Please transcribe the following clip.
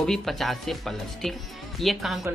भी 50 से प्लस, ठीक है। ये काम करने।